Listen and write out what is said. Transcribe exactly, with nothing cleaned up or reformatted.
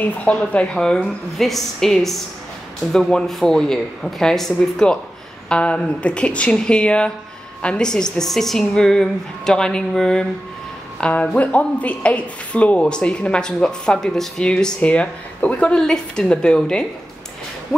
Holiday home, this is the one for you. Okay, so we've got um, the kitchen here, and this is the sitting room, dining room. Uh, we're on the eighth floor, so you can imagine we've got fabulous views here, but we've got a lift in the building.